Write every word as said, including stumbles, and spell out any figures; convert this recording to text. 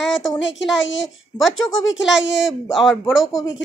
तो उन्हें खिलाइए, बच्चों को भी खिलाइए और बड़ों को भी।